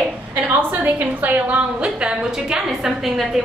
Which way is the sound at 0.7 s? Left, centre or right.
Right.